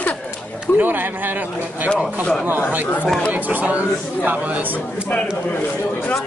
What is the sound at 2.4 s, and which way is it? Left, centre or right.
A man's voice, right.